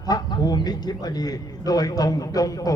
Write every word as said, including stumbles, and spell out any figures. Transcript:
พระภูมิธิบดีโดยตรงจงโปร